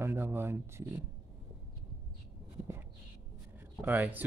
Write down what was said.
Another 1, 2. Yeah. All right, so.